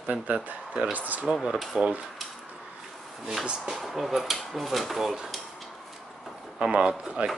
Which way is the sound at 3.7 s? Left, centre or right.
Centre.